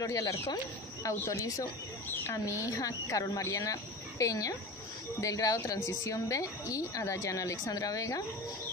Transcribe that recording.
Gloria Alarcón, autorizo a mi hija Carol Mariana Peña del grado Transición B y a Dayana Alexandra Vega.